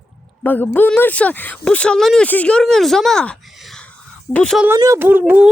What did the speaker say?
Bakın bunlar bu sallanıyor, siz görmüyorsunuz ama. Bu sallanıyor. Bu.